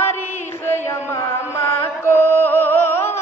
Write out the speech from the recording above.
तारीख यमामा को।